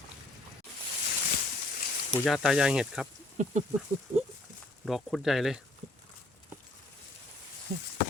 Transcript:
ปู่ย่าตายายเห็ดครับ ดอกโคตรใหญ่เลย